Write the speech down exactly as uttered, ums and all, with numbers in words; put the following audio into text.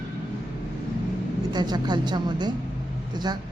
त्याच्या खालच्यामध्ये त्याच्या.